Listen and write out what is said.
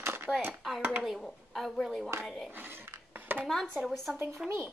But I really wanted it. My mom said it was something for me.